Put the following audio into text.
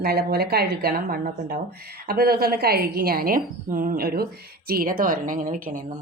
നല്ലപോലെ കഴുകണം, മണ്ണൊക്കെ ഉണ്ടാവും. അപ്പോൾ ഇതൊക്കെ ഒന്ന് കഴുകി ഞാൻ ഒരു ചീര തോരൻ എങ്ങനെ വെക്കണേന്ന്.